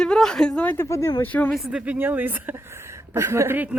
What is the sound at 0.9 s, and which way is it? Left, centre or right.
Speech, left.